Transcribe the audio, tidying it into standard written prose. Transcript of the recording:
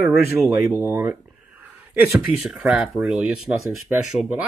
Original label on it. It's a piece of crap, really. It's nothing special, but